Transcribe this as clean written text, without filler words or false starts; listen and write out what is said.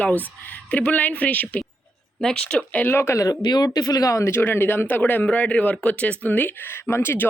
Blouse. 999 free shipping. Next yellow colour బ్యూటిఫుల్గా ఉంది చూడండి. ఇదంతా కూడా ఎంబ్రాయిడరీ వర్క్ వచ్చేస్తుంది. మంచి.